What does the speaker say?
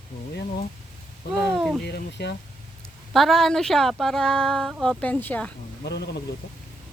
Oh, ayan oh. Wala, tindera mo siya. Para ano siya, para open siya. Oh, marunong ka magluto?